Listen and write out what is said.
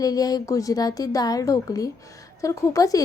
आहे गुजराती डाळ ढोकली. तर खूपच.